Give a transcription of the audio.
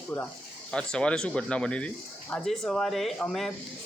પુરા. આજ સવારે શું ઘટના બની હતી? આજે સવારે અમે